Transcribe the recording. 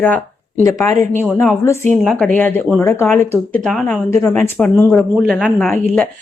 இந்த பாரு, நீ ஒன்றும் அவ்வளோ சீன்லாம் கிடையாது. உன்னோட காலை தொட்டு தான் நான் வந்து ரொமான்ஸ் பண்ணுங்கிற மூட்லலாம் நான் இல்லை.